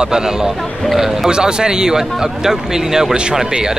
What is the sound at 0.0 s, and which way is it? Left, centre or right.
A man's voice, right.